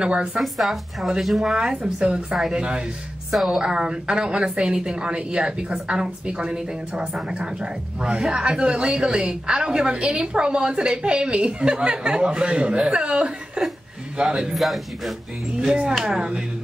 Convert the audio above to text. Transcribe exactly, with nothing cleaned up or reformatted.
The works some stuff television wise. I'm so excited. Nice. So um, I don't want to say anything on it yet because I don't speak on anything until I sign the contract. Right. I do it legally. I don't give them any promo until they pay me. Right. I feel that. So you gotta you gotta keep everything business Yeah. related.